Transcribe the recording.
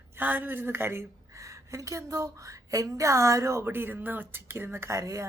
ഞാനും ഇരുന്ന് കരയും. എനിക്കെന്തോ എന്റെ ആരോ അവിടെ ഇരുന്ന് ഒറ്റയ്ക്കിരുന്ന് കരയാണ്.